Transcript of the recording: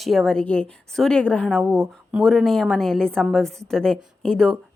ರಾಶಿಯವರಿಗೆ ಸೂರ್ಯಗ್ರಹಣವು ಮೂರನೆಯ ಮನೆಯಲ್ಲಿ ಸಂಭವಿಸುತ್ತದೆ. ಇದು.